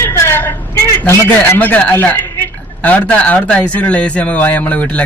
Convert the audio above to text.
നമുക്ക് അല്ല, അവിടുത്തെ ICUലുള്ള AC നമുക്ക് വാങ്ങി നമ്മളെ വീട്ടിലേക്ക്.